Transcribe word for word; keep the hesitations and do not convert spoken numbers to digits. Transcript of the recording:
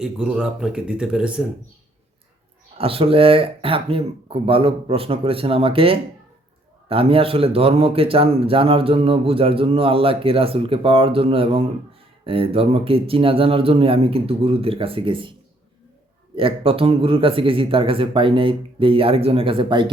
এই গুরুরা আপনাকে দিতে পেরেছেন? আসলে আপনি খুব ভালো প্রশ্ন করেছেন আমাকে। তা আমি আসলে ধর্মকে চান জানার জন্য, বোঝার জন্য, আল্লাহকে রাসূলকে পাওয়ার জন্য এবং ধর্মকে চিনা জানার জন্য আমি কিন্তু গুরুদের কাছে গেছি। এক প্রথম গুরুর কাছে গেছি, তার কাছে পাই নাই, এই আরেকজনের কাছে পাই।